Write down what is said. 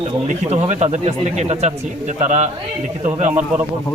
এবং লিখিতভাবে তাদের কাছ থেকে এটা চাচ্ছি যে তারা লিখিতভাবে আমার বরাবর।